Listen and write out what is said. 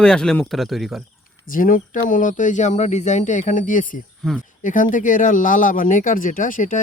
আসলে মুক্তাটা তৈরি করে? ঝিনুকটা মূলত এই যে আমরা ডিজাইনটা এখানে দিয়েছি, এখান থেকে এরা লালা বা নেকার যেটা, সেটা।